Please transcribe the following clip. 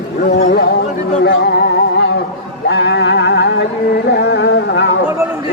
লা ইলাহা।